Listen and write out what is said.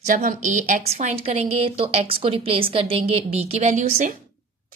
जब हम ए x find करेंगे तो एक्स को रिप्लेस कर देंगे बी की वैल्यू से।